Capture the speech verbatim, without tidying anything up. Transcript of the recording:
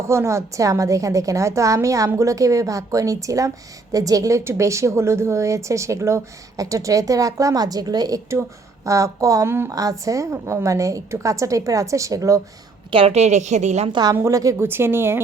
তখন হচ্ছে আমাদের এখান থেকে কেনা হয়। তো আমি আমগুলোকে এভাবে ভাগ করে নিচ্ছিলাম যে যেগুলো একটু বেশি হলুদ হয়েছে সেগুলো একটা ট্রেতে রাখলাম, আর যেগুলো একটু কম আছে, মানে একটু কাঁচা টাইপের আছে, সেগুলো ক্যারোটে রেখে দিলাম। তো আমগুলোকে গুছিয়ে নিয়ে।